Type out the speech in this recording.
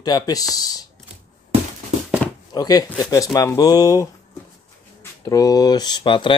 Udah habis. Oke, TBS Mambo. Terus baterai.